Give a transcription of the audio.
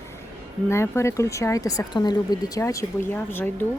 Не переключайтеся, хто не любить дитячі, бо я вже йду.